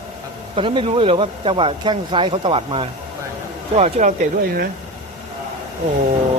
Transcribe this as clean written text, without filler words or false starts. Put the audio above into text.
ครับผม ตอนนั้นไม่รู้เลยเหรอว่าจังหวะแข้งซ้ายเขาตวัดมา ไม่ครับ จังหวะที่เราเตะด้วยใช่ไหมโอ้โห